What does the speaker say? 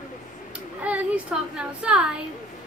And he's talking outside.